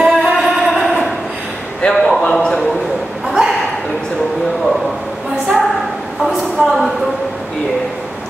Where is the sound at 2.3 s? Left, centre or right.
Centre.